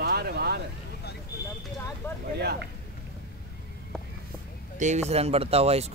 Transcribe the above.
23 run बढ़ता हुआ।